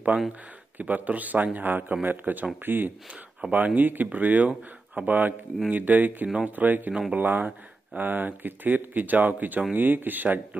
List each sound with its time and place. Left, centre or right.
0.3 s speech: right
6.2 s speech: right
6.5 s speech: right
6.9 s speech: centre
7.2 s speech: right